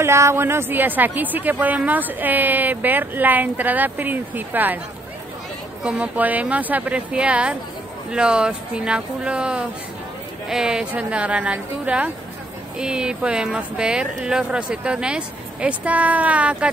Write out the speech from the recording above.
Hola, buenos días. Aquí sí que podemos ver la entrada principal. Como podemos apreciar, los pináculos son de gran altura y podemos ver los rosetones. Esta